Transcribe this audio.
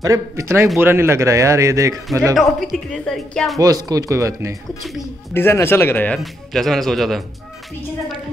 अरे इतना ही बुरा नहीं लग रहा है यार, ये देख मतलब टॉप ही दिख रही है सर, क्या वो उसको कोई बात नहीं, कुछ भी डिज़ाइन अच्छा लग रहा है यार, जैसा मैंने सोचा था। पीछे से बटन।